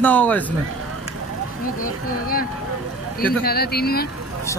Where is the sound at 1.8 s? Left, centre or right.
Left.